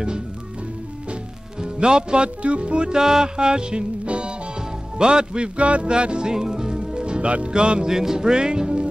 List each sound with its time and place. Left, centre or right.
1.6 s speech: right
2.9 s music: centre
3.3 s music: right
5.6 s music: right
5.9 s speech: right
6.3 s music: right
7.8 s music: centre